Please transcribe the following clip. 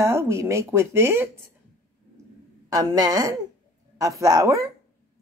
We make with it a man, a flower?